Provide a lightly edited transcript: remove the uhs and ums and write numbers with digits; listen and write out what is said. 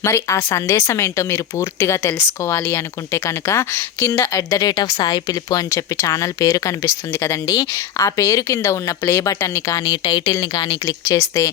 మరి ఆ సందేశం ఏంటో మీరు పూర్తిగా తెలుసుకోవాలి అనుకుంటే కనుక కింద @సాయి పిలుపు అని చెప్పి ఛానల్ పేరు కనిపిస్తుంది కదండి. ఆ పేరు కింద ఉన్న ప్లే బటన్ని కానీ టైటిల్ని కానీ క్లిక్ చేస్తే